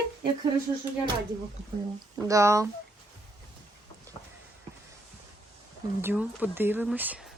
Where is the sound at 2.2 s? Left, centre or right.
Centre.